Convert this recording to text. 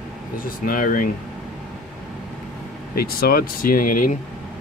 There's just an O-ring each side, sealing it in.